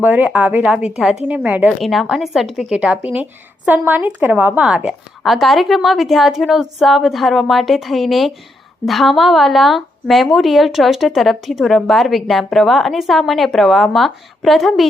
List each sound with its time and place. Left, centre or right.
0.0 s a woman's voice: right
0.6 s a woman's voice: centre
1.8 s a woman's voice: centre
2.7 s a woman's voice: right
4.6 s speech: centre
5.2 s a woman's voice: centre